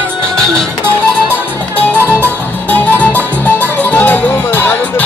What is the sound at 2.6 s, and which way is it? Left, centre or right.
Music, centre.